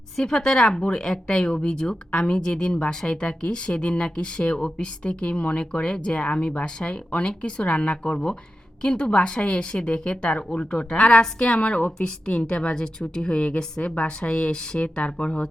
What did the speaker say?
সিফাতের আব্বুর একটাই অভিযোগ, আমি যেদিন বাসায় থাকি সেদিন নাকি সে অফিস থেকেই মনে করে যে আমি বাসায় অনেক কিছু রান্না করব, কিন্তু বাসায় এসে দেখে তার উল্টোটা। আর আজকে আমার অফিস 3টা বাজে ছুটি হয়ে গেছে। বাসায় এসে তারপর।